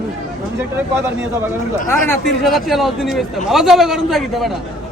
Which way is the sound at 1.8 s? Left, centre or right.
Centre.